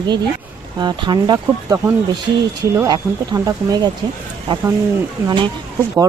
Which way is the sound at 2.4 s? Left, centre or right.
Right.